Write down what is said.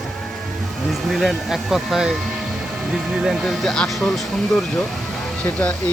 Disneyland এক কথায় ডিজনিল্যান্ডের যে আসল সৌন্দর্য সেটা এই।